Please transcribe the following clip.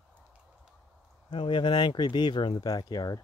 Well, we have an angry beaver in the backyard.